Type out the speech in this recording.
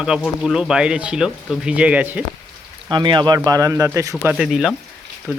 কাপড়গুলো বাইরে ছিল তো ভিজে গেছে, আমি আবার বারান্দাতে শুকাতে দিলাম। তো।